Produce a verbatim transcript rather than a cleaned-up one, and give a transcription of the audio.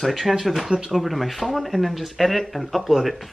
So I transfer the clips over to my phone and then just edit and upload it.